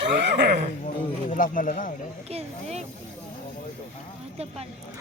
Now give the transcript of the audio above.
লাফ মারলে না। হতে পারে।